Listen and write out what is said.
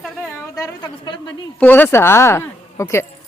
ಯಾವ್ದಾರು ತೆಗಿಸ್ಕೊಳಕ್ ಬನ್ನಿ. ಪೋಸಾ? ಓಕೆ.